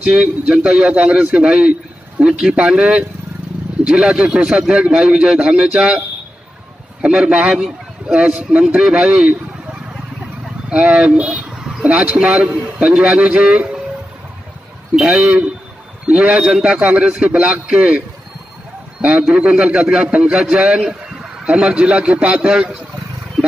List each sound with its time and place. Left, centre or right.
0.0 s a man's voice: centre
10.4 s a man's voice: centre
15.0 s a man's voice: centre